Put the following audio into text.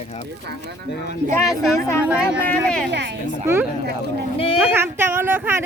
ยาสีสั่งแล้วมาแม่ มะขามจับเอาเลยค่ะ